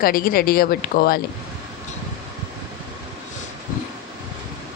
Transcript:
కడిగి రెడీగా పెట్టుకోవాలి.